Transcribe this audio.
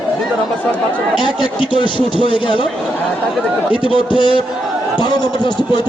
দ্বিতীয় নম্বর শট পাচ্ছে। এক একটি করে শুট হয়ে গেল। তাকে দেখতে ইতিমধ্যে 12 নম্বর জার্সি।